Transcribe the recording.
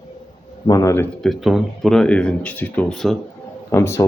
Monolit beton. Bura evin kiçik də olsa həm salon.